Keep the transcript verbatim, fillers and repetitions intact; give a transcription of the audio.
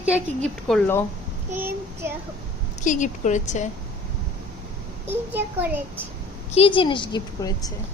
কে কি গিফট করলো? কি গিফট করেছে? করেছে। কি জিনিস গিফট করেছে?